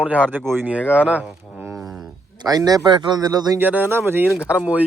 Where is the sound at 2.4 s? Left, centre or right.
Centre.